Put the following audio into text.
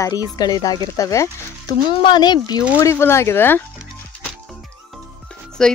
ಸ್ಯಾರೀಸ್ಗಳಿದಾಗಿರ್ತವೆ. ತುಂಬಾನೇ ಬ್ಯೂಟಿಫುಲ್ ಆಗಿದೆ. ಸೊ.